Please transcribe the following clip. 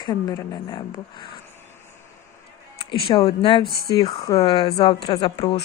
Мирне небо. І ще одне: всіх завтра запрошую.